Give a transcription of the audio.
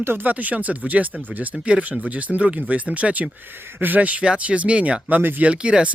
To w 2020, 2021, 2022, 2023, że świat się zmienia. Mamy wielki reset.